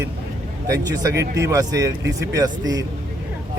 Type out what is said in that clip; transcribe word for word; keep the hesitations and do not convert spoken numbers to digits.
त्यांची सगळी टीम असेल, D C P असतील.